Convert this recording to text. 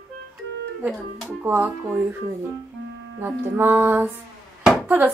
で、ここはこういう風になってます。ただ。